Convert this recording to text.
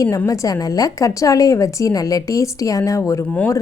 நம்ம சேனலில் கற்றாழையை வச்சு நல்ல டேஸ்டியான ஒரு மோர்